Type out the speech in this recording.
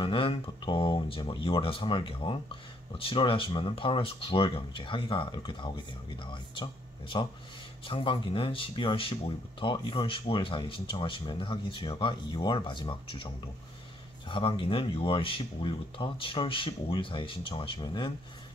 보통 이제 뭐 2월에서 3월경, 뭐 7월에 하시면은 8월에서 9월경 이제 학위가 이렇게 나오게 돼요. 여기 나와 있죠. 그래서 상반기는 12월 15일부터 1월 15일 사이에 신청하시면 학위 수여가 2월 마지막 주 정도. 하반기는 6월 15일부터 7월 15일 사이에 신청하시면은